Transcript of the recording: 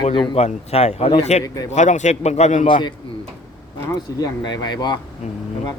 Volume ก่อนใช่ เขาต้องเช็ค เขาต้องเช็คเบิ่งก่อนแม่นบ่ เช็คว่าเฮาสิเลี้ยงได้ไหวบ่ อืม แต่ว่า